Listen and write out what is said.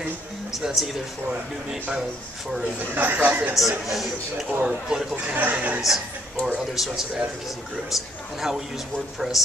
So that's either for nonprofits or political campaigns or other sorts of advocacy groups, and how we use WordPress.